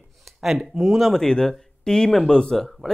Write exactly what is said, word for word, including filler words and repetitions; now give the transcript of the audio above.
And മൂന്നാമത്തേത് team members. വളരെ.